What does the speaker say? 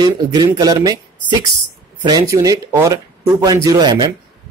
Green colour में 6 French unit और 2.0 mm।